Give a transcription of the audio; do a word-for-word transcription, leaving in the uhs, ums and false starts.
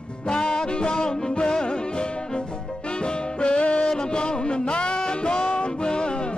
Knock on wood. Well, I'm gonna knock on wood.